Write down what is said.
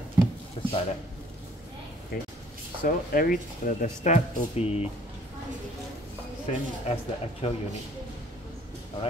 Just like that. Okay, so the step will be same as the actual unit. Alright.